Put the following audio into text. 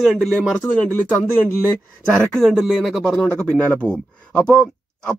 കണ്ടില്ലേ, മറിച്ചത് കണ്ടില്ലേ, ചന്ത് കണ്ടില്ലേ, ചരക്ക് കണ്ടില്ലേ എന്നൊക്കെ പറഞ്ഞുകൊണ്ടൊക്കെ പിന്നാലെ പോകും. അപ്പോൾ